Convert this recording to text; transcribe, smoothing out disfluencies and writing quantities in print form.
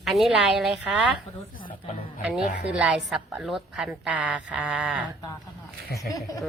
อันนี้ลายอะไรคะ อันนี้คือลายสับปะรดพันตาค่ะ ตาขนาด